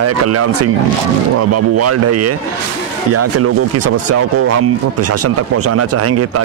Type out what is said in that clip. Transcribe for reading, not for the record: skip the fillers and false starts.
है, कल्याण सिंह बाबू वार्ड है ये। यहाँ के लोगों की समस्याओं को हम प्रशासन तक पहुँचाना चाहेंगे।